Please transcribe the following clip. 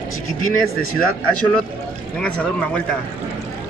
Chiquitines de Ciudad Axolotl, vénganse a dar una vuelta.